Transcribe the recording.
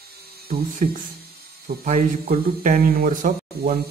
26. So phi is equal to tan inverse of 1.